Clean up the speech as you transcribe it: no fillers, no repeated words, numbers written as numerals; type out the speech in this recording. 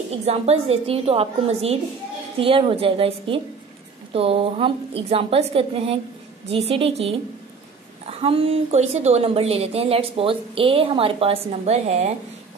Examples देती हूँ तो आपको मज़ीद क्लियर हो जाएगा इसकी। तो हम एग्जांपल्स करते हैं जीसीडी की। हम कोई से दो नंबर ले लेते हैं। Let's suppose ए हमारे पास नंबर है।